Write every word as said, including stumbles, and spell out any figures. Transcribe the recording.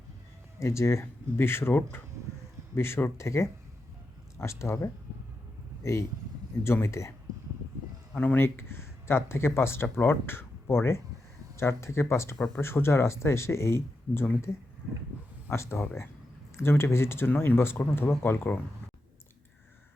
এই যে বিশ্ব রোড, বিশ্ব রোড থেকে আসতে হবে এই জমিতে। আনুমানিক চার থেকে পাঁচটা প্লট পরে, চার থেকে পাঁচটা প্লট পরে সোজা রাস্তায় এসে এই জমিতে আসতে হবে। জমিটা ভিজিটের জন্য ইনবক্স করুন অথবা কল করুন।